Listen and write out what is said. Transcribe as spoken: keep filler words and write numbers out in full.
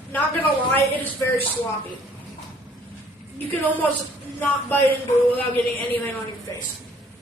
Not gonna lie, it is very sloppy. You can almost not bite into it without getting anything on your face.